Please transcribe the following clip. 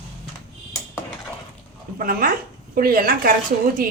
இப்போ நம்ம புளியெல்லாம் கரைச்சி ஊற்றி.